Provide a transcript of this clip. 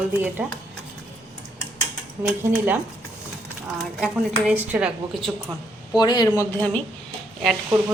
দিয়ে এটা মেখে নিলাম। আর এখন এটা রেস্টে রাখবো কিছুক্ষণ, পরে এর মধ্যে আমি অ্যাড করব।